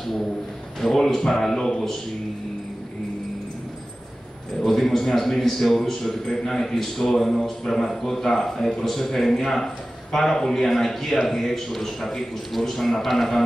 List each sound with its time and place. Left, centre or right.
0.7 s a man's voice: centre
1.5 s a man's voice: left
4.6 s a man's voice: centre